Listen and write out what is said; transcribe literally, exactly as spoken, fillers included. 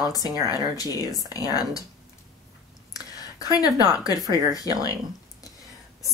Balancing your energies and kind of not good for your healing.